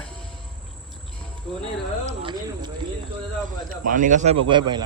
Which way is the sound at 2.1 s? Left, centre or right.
Centre.